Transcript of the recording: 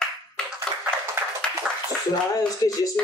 सुना है उसके जिस्म।